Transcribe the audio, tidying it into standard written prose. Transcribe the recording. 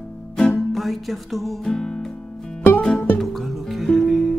Πάει κι αυτό το καλοκαίρι.